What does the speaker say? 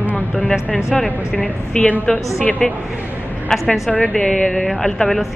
Un montón de ascensores, pues tiene 107 ascensores de alta velocidad.